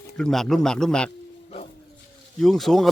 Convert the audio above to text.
รุ่นหมากรุ่นหมากรุ่นหมาก ยุงสูง